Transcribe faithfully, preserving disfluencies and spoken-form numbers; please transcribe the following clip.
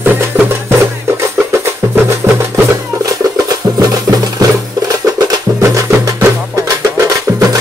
பாப்பா வருமா?